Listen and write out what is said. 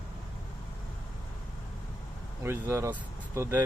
Ось зараз 109.